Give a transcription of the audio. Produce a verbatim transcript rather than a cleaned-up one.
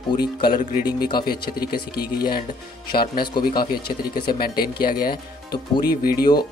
पूरी colour grading भी काफ़ी अच्छे तरीके से की गई है एंड शार्पनेस को भी काफ़ी अच्छे तरीके से मेंटेन किया गया है। तो पूरी वीडियो।